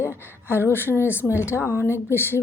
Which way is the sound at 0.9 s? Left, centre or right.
Left.